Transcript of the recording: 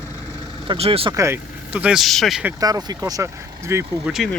Także jest ok. Tutaj jest 6 hektarów i koszę 2,5 godziny.